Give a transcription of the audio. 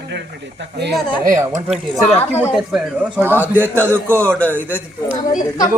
120. ಸರಿ, ಅಕ್ಕಿ ಮೂಟೆ ಎತ್ಪ ಎರಡು. ಅದೆತ್ತದಕ್ಕೂ ಇದೇ.